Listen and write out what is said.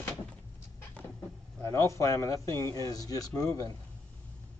I know, Flamin, that thing is just moving.